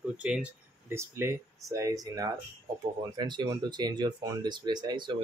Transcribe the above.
To change display size in our Oppo phone. Friends, you want to change your phone display size, so